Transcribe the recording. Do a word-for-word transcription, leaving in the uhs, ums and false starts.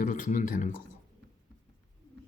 두면 되는 거고.